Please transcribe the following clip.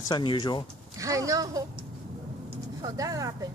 That's unusual. I know. How'd that happen?